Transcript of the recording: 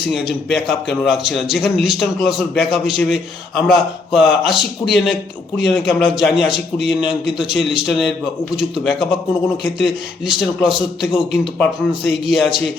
সিং একজন ব্যাকআপ কেন রাখছে না, যেখানে লিস্টন কোলাসোর ব্যাকআপ হিসেবে আমরা আশিক কুরিয়ানকে আমরা জানি, আশিক কুরিয়ান কিন্তু হচ্ছে লিস্টনের উপযুক্ত ব্যাকআপ, বা কোনো কোনো ক্ষেত্রে লিস্টন কোলাসোর থেকেও কিন্তু পারফরমেন্সে এগিয়ে আছে।